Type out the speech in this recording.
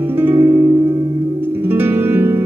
(no speech)